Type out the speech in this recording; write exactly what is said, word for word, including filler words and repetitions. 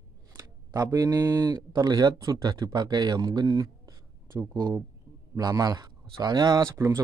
Tapi ini terlihat sudah dipakai ya, mungkin cukup lama lah. Soalnya sebelum